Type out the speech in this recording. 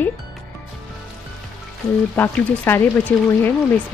बाकी जो सारे बचे हुए हैं वो मैं इसमें।